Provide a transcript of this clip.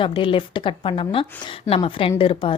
அப்படியே left cut பண்ணோம்னா நம்ம ஃப்ரெண்டு இருப்பார்.